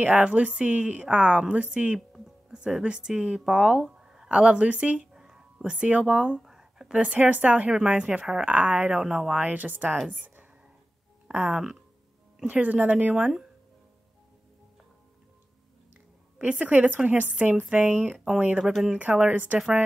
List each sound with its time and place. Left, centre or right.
0.0 s a woman's voice: right
2.0 s music: centre
2.5 s speech: centre
5.7 s speech: right
7.0 s a woman's voice: right
9.0 s speech: centre
9.3 s a woman's voice: right
10.1 s a sound: right
11.5 s speech: centre
12.4 s a woman's voice: right
15.9 s a sound: right
16.8 s a woman's voice: right
18.6 s speech: centre
18.9 s a woman's voice: right